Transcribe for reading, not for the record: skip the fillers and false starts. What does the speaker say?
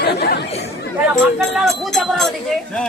மக்கள் இல்லாத கூத்து அப்புறம் வந்துச்சு.